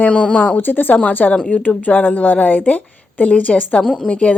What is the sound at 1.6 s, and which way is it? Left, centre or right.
A woman's voice, left.